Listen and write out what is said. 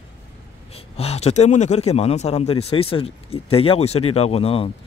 아, 저 때문에 그렇게 많은 사람들이 대기하고 있으리라고는.